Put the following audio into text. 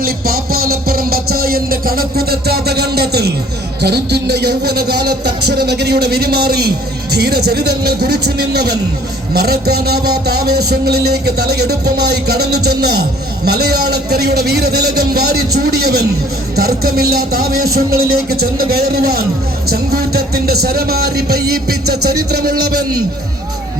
പാപ്പാലപ്പുറം ബച്ചായന്റെ കണക്കു തെറ്റാത്ത കണ്ടെത്തൽ. കരുത്തിന്റെ യൗവനകാലത്ത് അക്ഷരനഗരിയുടെ വിരിമാറിൽ ധീരചരിതങ്ങൾ കുറിച്ചു നിന്നവൻ. മറക്കാനാവാത്ത ആവേശങ്ങളിലേക്ക് തലയെടുപ്പുമായി കടന്നു ചെന്ന മലയാളക്കരയുടെ വീരതിലകം വാരി ചൂടിയവൻ. തർക്കമില്ലാത്ത ആവേശങ്ങളിലേക്ക് ചെന്ന് കയറുവാൻ ചങ്കൂറ്റത്തിന്റെ ശരമാരി പയ്യിപ്പിച്ച ചരിത്രമുള്ളവൻ.